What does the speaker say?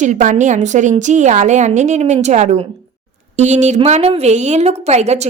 శిల్పాన్ని అనుసరించి ఈ ఆలయాన్ని నిర్మించారు. ఈ నిర్మాణం 1000 ఏళ్లకు పైగా.